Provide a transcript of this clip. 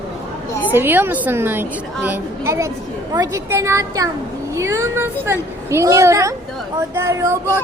Seviyor musun Mucit'i? Evet. Mucit'te ne yapacağım biliyor musun? Bilmiyorum. O da robot.